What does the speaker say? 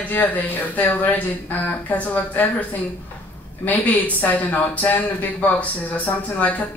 Idea. They already cataloged everything. Maybe it's, I don't know, 10 big boxes or something like.